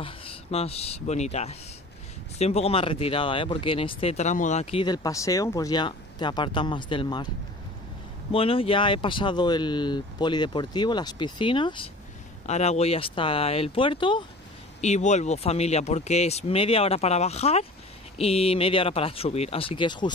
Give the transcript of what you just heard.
Más bonitas. Estoy un poco más retirada, ¿eh? Porque en este tramo de aquí del paseo, pues ya te apartan más del mar. Bueno, ya he pasado el polideportivo, las piscinas. Ahora voy hasta el puerto y vuelvo, familia, porque es media hora para bajar y media hora para subir. Así que es justo.